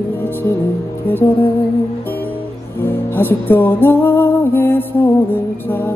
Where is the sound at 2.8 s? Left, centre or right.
Left.